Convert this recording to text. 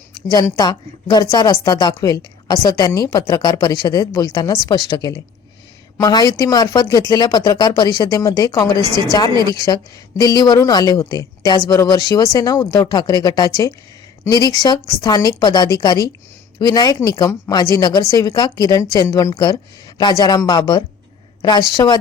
जनता घरचा रस्ता दाखवेल, असं त्यांनी पत्रकार परिषदेत बोलताना स्पष्ट केले. महायुतीमार्फत घेतलेल्या पत्रकार परिषदेमध्ये काँग्रेसचे चार निरीक्षक दिल्लीवरून आले होते. त्याचबरोबर शिवसेना उद्धव ठाकरे गटाचे निरीक्षक, स्थानिक पदाधिकारी विनायक निकम, माजी नगरसेविका किरण चेंदवणकर, राजाराम बाबर, राष्ट्रवादी.